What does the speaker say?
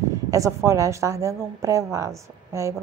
Essa folhagem estava dentro de um pré-vaso. E aí.